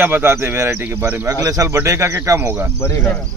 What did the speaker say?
क्या बताते हैं वैरायटी के बारे में? अगले साल बढ़ेगा कि कम होगा? बढ़ेगा।